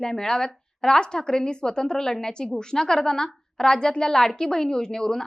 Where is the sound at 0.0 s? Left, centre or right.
Centre.